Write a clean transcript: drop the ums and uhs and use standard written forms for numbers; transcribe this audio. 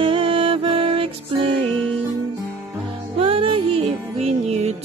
Never explain what I hear when you.